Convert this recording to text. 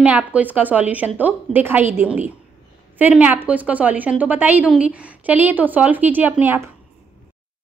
मैं आपको इसका सॉल्यूशन तो दिखाई दूंगी, फिर मैं आपको इसका सॉल्यूशन तो बता ही दूंगी। चलिए तो सॉल्व कीजिए अपने आप।